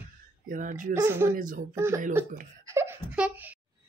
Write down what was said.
हे राजवीर सामान्य झोपत नाही लवकर.